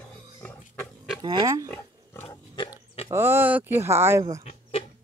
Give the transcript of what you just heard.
É? Oh, que raiva.